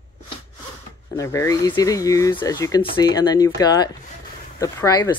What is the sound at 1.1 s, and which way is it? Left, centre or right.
Speech, centre.